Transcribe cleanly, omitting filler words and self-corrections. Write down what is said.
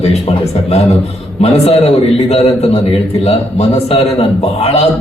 Deshpande sir. ನಾನು ಮನಸಾರೆ ಅವರು ಇಲ್ಲಿದ್ದಾರೆ ಅಂತ ನಾನು ಹೇಳ್ತಿಲ್ಲ, ಮನಸಾರೆ ನಾನು ಬಹಳ.